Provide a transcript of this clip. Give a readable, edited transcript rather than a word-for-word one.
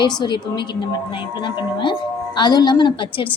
சோறு எப்போவுமே கிண்ட மாட்டேன். நான் இப்படி தான் பண்ணுவேன். அதுவும் இல்லாமல் நான் பச்சரிசி.